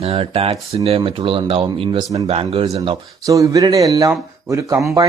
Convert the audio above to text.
ടാക്സിന്റെ മറ്റുള്ളതുണ്ടാവും, investment bankers ഉണ്ടാവും. So ഇവരുടെ എല്ലാം ഒരു കമ്പൈൻഡ്